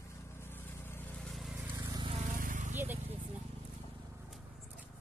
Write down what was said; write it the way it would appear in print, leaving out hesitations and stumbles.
ये देखिए इसमें।